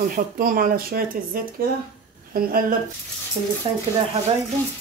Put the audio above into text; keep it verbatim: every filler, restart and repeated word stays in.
نحطهم على شوية الزيت كده، هنقلب اللسان كده يا حبايبي.